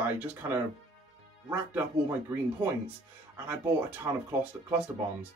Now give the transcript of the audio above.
I just kind of racked up all my green points and I bought a ton of cluster bombs.